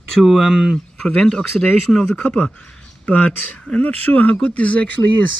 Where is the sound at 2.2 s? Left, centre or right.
Left.